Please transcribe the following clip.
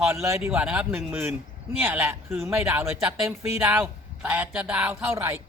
ผ่อนเลยดีกว่านะครับ 10,000เนี่ยแหละคือไม่ดาวน์เลยจัดเต็มฟรีดาวน์แต่จะดาวน์เท่าไหร่